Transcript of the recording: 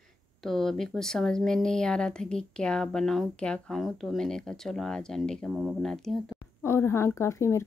तो अभी कुछ समझ में नहीं आ रहा था कि क्या बनाऊं क्या खाऊं, तो मैंने कहा चलो आज अंडे का मोमो बनाती हूँ। तो और हाँ, काफ़ी मेरे।